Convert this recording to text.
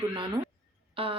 అనుకుంటున్నాను.